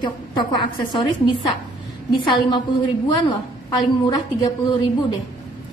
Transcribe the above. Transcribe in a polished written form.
toko aksesoris bisa 50 ribuan loh. Paling murah 30 ribu deh.